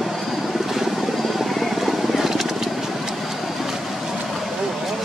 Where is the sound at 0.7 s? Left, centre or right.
Centre.